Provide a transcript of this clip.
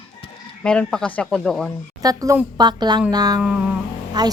Meron pa kasi ako doon. Tatlong pack lang ng ice.